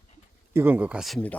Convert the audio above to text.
익은 것 같습니다.